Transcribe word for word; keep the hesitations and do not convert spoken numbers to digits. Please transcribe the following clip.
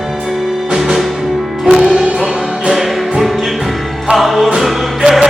부흥의 불길 타오르게.